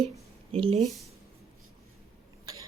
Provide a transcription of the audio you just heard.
ಇಲ್ಲಿ.